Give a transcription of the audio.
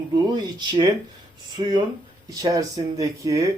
Olduğu için suyun içerisindeki